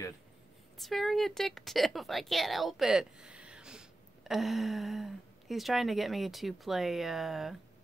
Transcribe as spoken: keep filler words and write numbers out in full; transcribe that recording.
It's very addictive. I can't help it. Uh, he's trying to get me to play, uh,